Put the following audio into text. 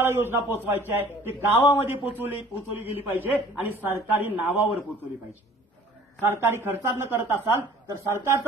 योजना पोचवायची आहे ती गावामध्ये पोचवली गेली पाहिजे आणि सरकारी नावावर पोचवली पाहिजे. सरकारी खर्चात करत असाल तर सरकारचा.